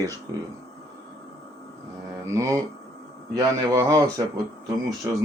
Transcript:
Кришкою. Ну, я не вагався, тому що